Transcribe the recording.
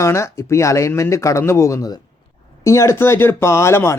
ഇപ്പോൾ ഈ അലൈൻമെൻറ്റ് കടന്നു പോകുന്നത്. ഇനി അടുത്തതായിട്ടൊരു പാലമാണ്.